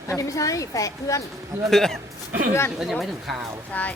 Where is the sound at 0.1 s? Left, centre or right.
Left.